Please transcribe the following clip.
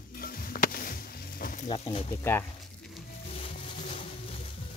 Lắp NPK.